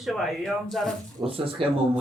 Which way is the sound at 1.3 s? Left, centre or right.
Centre.